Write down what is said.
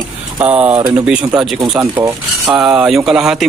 Renovation project kung saan po yung kalahati.